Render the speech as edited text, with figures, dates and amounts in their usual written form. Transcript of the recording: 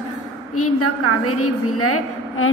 In the Kaveri Valley.